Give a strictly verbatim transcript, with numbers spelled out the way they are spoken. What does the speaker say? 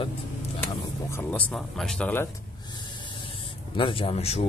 تمام، نكون خلصنا، ما اشتغلت. نرجع بنشوف.